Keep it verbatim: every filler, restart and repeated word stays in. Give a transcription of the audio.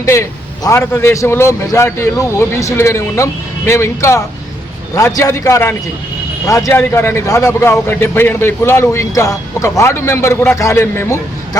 అంటే భారతదేశంలో మెజారిటీలు ఓబీసీలుగానే ఉన్నాం. మేము ఇంకా రాజ్యాధికారానికి రాజ్యాధికారాన్ని దాదాపుగా ఒక డెబ్బై ఎనభై కులాలు ఇంకా ఒక వార్డు మెంబర్ కూడా కాలేము మేము.